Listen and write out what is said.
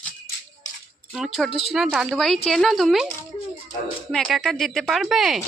আমার ছোট সোনা দাদু বাড়ি চেনো তুমি? তুমি একা একা যেতে পারবে?